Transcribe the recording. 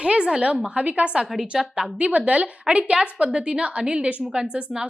हे झालं महाविकास आघाडीच्या ताकदीबद्दल आणि त्याच पद्धतीनं अनिल देशमुखांचंच नाव.